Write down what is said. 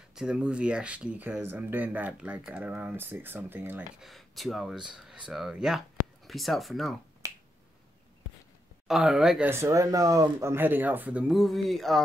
To the movie actually, because I'm doing that like at around 6 something in like 2 hours. So yeah, peace out for now. Alright guys, so right now I'm heading out for the movie.